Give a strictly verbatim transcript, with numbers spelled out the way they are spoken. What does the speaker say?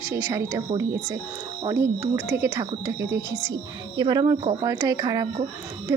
সেই শাড়িটা পরিয়েছে। অনেক দূর থেকে ঠাকুরটাকে দেখেছি। এবার আমার কপালটাই খারাপ গো।